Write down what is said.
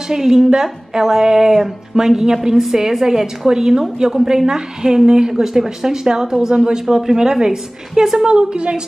Achei linda, ela é manguinha princesa e é de corino. E eu comprei na Renner, gostei bastante dela, tô usando hoje pela primeira vez. E esse é o meu look, gente.